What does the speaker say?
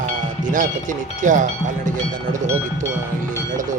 ದಿನ ಪ್ರತಿನಿತ್ಯ ಕಾಲ್ನಡಿಗೆಯಿಂದ ನಡೆದು ಹೋಗಿತ್ತು. ಇಲ್ಲಿ ನಡೆದು.